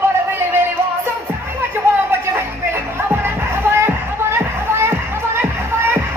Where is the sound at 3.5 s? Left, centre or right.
Right.